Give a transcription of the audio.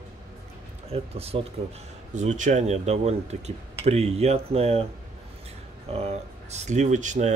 Эта сотка, звучание довольно-таки приятное, сливочное.